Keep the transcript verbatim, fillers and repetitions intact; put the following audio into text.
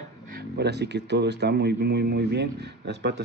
Ahora sí que todo está muy, muy, muy bien. Las patas.